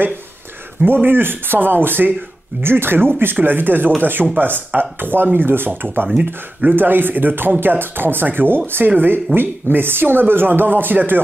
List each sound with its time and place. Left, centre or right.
1.0 s speech: right
6.0 s speech: right
6.7 s speech: right